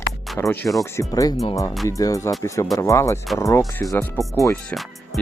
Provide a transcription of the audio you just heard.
Короче, Роксі пригнула, відеозапись оборвалась. Роксі, заспокойся.